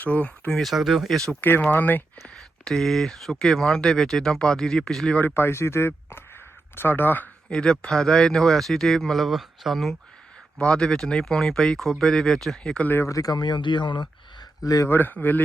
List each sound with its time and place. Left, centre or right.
0.0 s speech: centre
0.6 s speech: centre
1.4 s speech: left
2.6 s speech: centre
5.3 s speech: left
7.5 s speech: centre
12.8 s speech: left
13.1 s speech: left
14.6 s speech: left
14.8 s speech: left